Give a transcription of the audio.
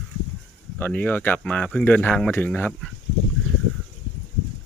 ตอนนี้ก็กลับมาเพิ่งเดินทางมาถึงนะครับ